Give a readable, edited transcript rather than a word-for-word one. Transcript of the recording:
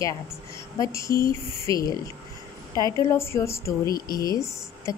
Cats, but he failed. Title of your story is The